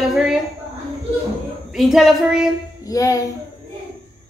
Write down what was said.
For real? He tell her for real? Yeah.